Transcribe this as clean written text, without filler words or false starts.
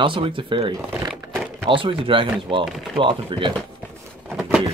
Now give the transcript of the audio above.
Also weak to Fairy. Also weak to Dragon as well. People often forget. Which is weird.